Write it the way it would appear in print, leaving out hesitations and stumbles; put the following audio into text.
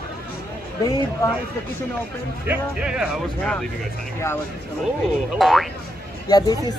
Babe, is the kitchen open? Yeah. I wasn't gonna leave you guys hanging. Yeah, I was just gonna Oh, hello. Yeah, this is